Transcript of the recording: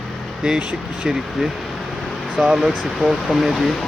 Değişik içerikli, sağlık, spor, komedi.